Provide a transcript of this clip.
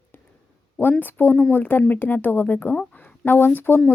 ಒಂದು ಸ್ಪೂನು ಮುಲ್ತಾನ್ ಮಿಟ್ಟಿನ ತೊಗೋಬೇಕು. ನಾವು ಒಂದು ಸ್ಪೂನ್.